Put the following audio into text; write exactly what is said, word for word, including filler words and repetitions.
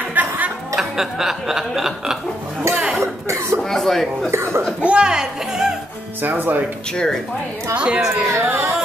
What? Sounds like What? Sounds like cherry. Cherry.